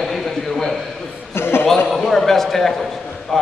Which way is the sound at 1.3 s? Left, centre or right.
Left.